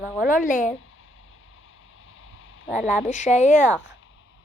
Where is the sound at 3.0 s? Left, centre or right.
Left.